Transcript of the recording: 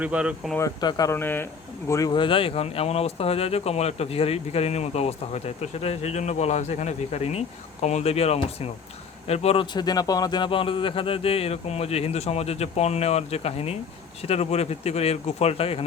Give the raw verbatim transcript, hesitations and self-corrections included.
পরিবার কোনো একটা কারণে গরিব হয়ে যায়, এখন এমন অবস্থা হয়ে যায় যে কমল একটা ভিখারি ভিখারিনীর মতো অবস্থা হয়ে যায়। তো সেটা সেই জন্য বলা হয়েছে এখানে ভিখারিনী কমল দেবী আর অমর সিংহ। এরপর হচ্ছে দেনা পাওনা। দেনা পাওনাতে দেখা যায় যে এরকম যে হিন্দু সমাজের যে পণ নেওয়ার যে কাহিনী, সেটার উপরে ভিত্তি করে এর কুফলটা এখানে।